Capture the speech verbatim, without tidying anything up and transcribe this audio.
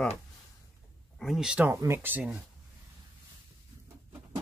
But when you start mixing